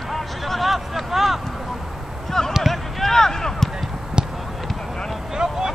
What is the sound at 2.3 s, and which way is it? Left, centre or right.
Basketball bounce, centre.